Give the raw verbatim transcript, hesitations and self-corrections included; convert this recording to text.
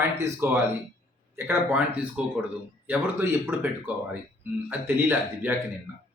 Point తీసుకోవాలి, ఎక్కడ point తీసుకోకూడదు, ఎవరితో ఎప్పుడు పెట్టుకోవాలి, ఉమ్, అది తెలియలే దివ్యాకి నిన్న.